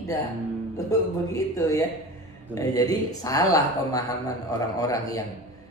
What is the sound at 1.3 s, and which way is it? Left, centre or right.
Speech, centre.